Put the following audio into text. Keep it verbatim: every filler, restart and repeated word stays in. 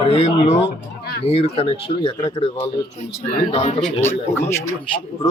డ్రైన్లు, నీరు కనెక్షన్ ఎక్కడెక్కడ ఇవ్వాలో చూసుకుని దాని తర్వాత రోడ్లు వేస్తాం. ఇప్పుడు.